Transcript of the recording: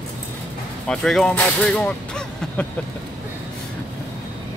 Watch where you're going, watch where you're going.